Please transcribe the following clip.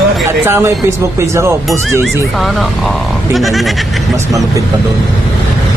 At saka may Facebook page ako, Boss JC. Sana all. Tingnan nyo, mas malupit pa doon.